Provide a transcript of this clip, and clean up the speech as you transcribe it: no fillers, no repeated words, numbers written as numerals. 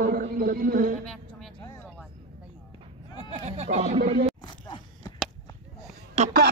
तो।